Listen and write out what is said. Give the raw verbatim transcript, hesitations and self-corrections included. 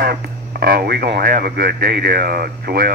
Uh, we gonna have a good day there, uh, twelve.